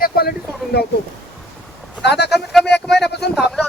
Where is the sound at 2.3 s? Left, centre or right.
Centre.